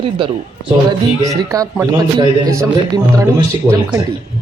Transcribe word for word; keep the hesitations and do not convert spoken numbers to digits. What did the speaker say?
ಇದ್ದರು. ವರದಿ So, ಹೀಗೆ ಶ್ರೀಕಾಂತ್ ಮಠಪತಿ, ಇನ್ನೊಂದು ಕಾಯ್ದೆ ಅಂತಂದ್ರೆ ಎಸ್ ಎಂ ಸುದ್ದಿ ಮುದ್ರಾಣಿ, domestic violence Jamkhandi.